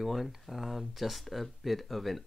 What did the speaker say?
Everyone, just a bit of an